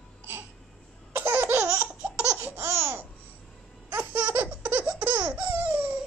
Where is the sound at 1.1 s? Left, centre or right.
Right.